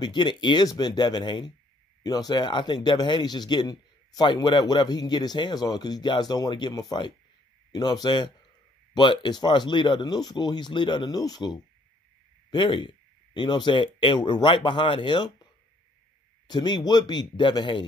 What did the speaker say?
Been getting is been Devin Haney. You know what I'm saying? I think Devin Haney's just fighting whatever he can get his hands on because these guys don't want to give him a fight. You know what I'm saying? But as far as leader of the new school, he's leader of the new school. Period. You know what I'm saying? And right behind him, to me, would be Devin Haney.